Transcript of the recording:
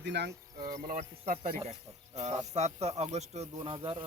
दिनांक मला वाटते 7 तारीख आहे, 7 ऑगस्ट 2000.